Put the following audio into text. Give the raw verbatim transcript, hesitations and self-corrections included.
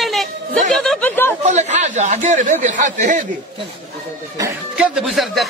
زاد يضرب بالدار. نقول لك حاجة، عقارب هذه الحادثة هذه تكذب وزارة.